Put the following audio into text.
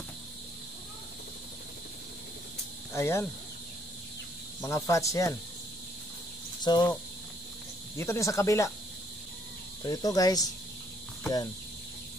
Ayan. Mga fats yan. So, dito din sa kabila. So, ito guys. Yan.